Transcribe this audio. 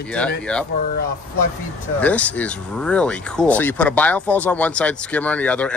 Yeah, yep. For Fluffy to... This is really cool. So you put a biofalls on one side, skimmer on the other,